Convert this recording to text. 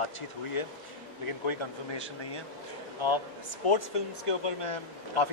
बातचीत हुई है, लेकिन कोई कंफर्मेशन नहीं है। स्पोर्ट्स फिल्म्स के ऊपर मैं काफ़ी।